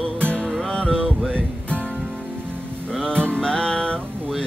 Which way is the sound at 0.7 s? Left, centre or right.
Centre.